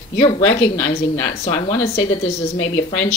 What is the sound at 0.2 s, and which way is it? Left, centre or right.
A woman's voice, left.